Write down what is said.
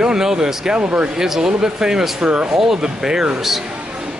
Don't know this, Gatlinburg is a little bit famous for all of the bears.